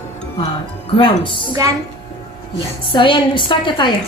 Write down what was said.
Grams. Gram. Yeah. So, ayan, start na tayo.